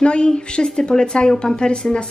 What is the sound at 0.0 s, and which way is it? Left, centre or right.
A woman's voice, left.